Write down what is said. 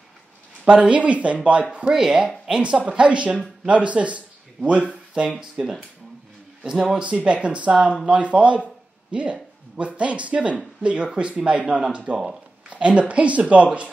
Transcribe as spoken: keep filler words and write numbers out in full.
But in everything, by prayer and supplication, notice this, with thanksgiving. Isn't that what it said back in Psalm ninety-five? Yeah. With thanksgiving, let your request be made known unto God. And the peace of God, which